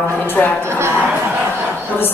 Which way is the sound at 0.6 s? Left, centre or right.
Right.